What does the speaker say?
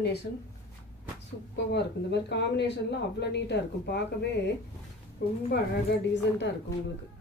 Combination சூப்பராக இருக்கும். இந்த மாதிரி காம்பினேஷன்லாம் அவ்வளோ நீட்டாக இருக்கும், பார்க்கவே ரொம்ப அழகாக டீசெண்டாக இருக்கும் உங்களுக்கு.